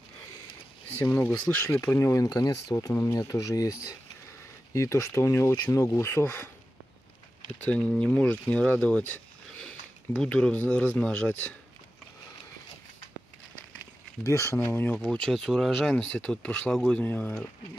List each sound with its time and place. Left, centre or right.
1.0 s speech: left
2.2 s speech: left
2.9 s speech: left
4.7 s speech: left
7.4 s speech: centre
9.6 s a sound: centre
10.3 s speech: centre
14.2 s speech: left
15.0 s speech: centre
16.0 s speech: centre